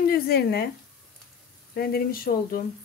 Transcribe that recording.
Şimdi üzerine rendelemiş olduğum